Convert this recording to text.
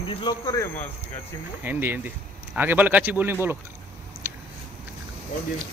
Hindi blog करे मस्त कच्छी में। हिंदी हिंदी आगे भले कच्ची बोलनी बोलो।